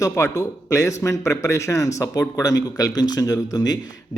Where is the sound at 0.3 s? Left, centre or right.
Left.